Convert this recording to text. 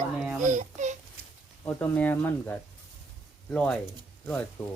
แม่มัน โอ้ ตัวแม่มันก็ 100 ตัว